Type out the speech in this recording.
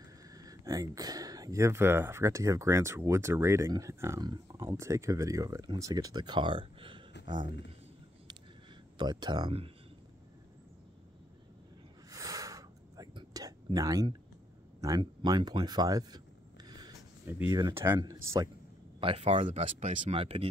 I forgot to give Grant's Woods a rating. I'll take a video of it once I get to the car. But like 9, 9, 9.5, maybe even a 10. It's like by far the best place in my opinion.